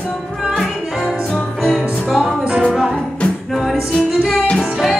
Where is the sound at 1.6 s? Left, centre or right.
Centre.